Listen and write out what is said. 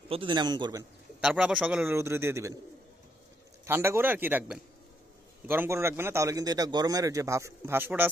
প্রতিদিন এমন করবেন। তারপর আবার সকালে রোদ্রে দিয়ে দিবেন, ঠান্ডা করে আর কি রাখবেন, গরম করে রাখবেন না, তাহলে কিন্তু এটা গরমের যে বাষ্পটা।